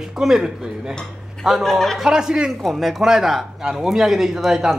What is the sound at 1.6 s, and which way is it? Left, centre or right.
Speech, centre.